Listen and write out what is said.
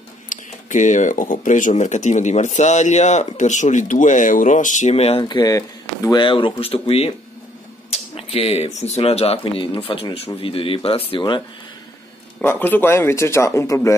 che ho preso al mercatino di Marzaglia per soli 2 euro, assieme anche 2 euro questo qui, che funziona già, quindi non faccio nessun video di riparazione. Ma questo qua invece ha un problema.